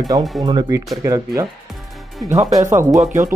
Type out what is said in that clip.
SmackDown को उन्होंने beat करके रख दिया। तो यहाँ पे ऐसा हुआ क्यों? तो